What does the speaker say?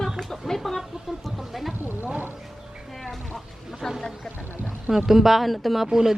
May pangaputol-putol ba na puno? Kaya masandad ka talaga. Nagtumbahan na itong mga puno.